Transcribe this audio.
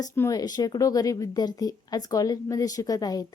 ट्रस्टमुळे शेकडो गरीब विद्यार्थी आज कॉलेजमध्ये शिकत आहेत.